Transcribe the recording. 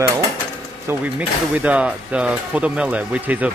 Well, so we mix it with the kodo millet, which is a